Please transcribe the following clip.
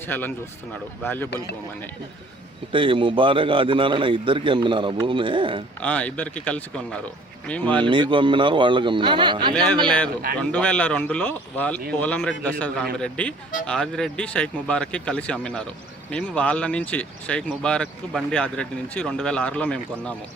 చేయాలని చూస్తున్నాడు వాల్యుబుల్ భూమి అని. అంటే ఈ ముబారక్ ఆదినారాయణ ఇద్దరికి అమ్మినారా భూమి? ఇద్దరికి కలిసి కొన్నారు. మేము మీకు అమ్మినారు, వాళ్ళకి అమ్మినారా? లేదు, 2002లో వాళ్ళు పోలంరెడ్డి దశరథ రామిరెడ్డి, ఆదిరెడ్డి షేక్ ముబారక్కి కలిసి అమ్మినారు. మేము వాళ్ళ నుంచి షేక్ ముబారక్ బండి ఆదిరెడ్డి నుంచి 2006లో మేము కొన్నాము.